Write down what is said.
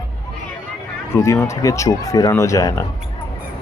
প্রতিমা থেকে চোখ ফেরানো যায় না।